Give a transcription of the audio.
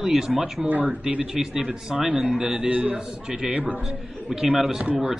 Is much more David Chase, David Simon than it is J.J. Abrams. We came out of a school where it's